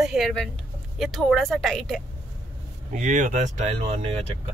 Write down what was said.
Hair band ये थोड़ा सा टाइट है। ये होता है स्टाइल मारने का चक्कर।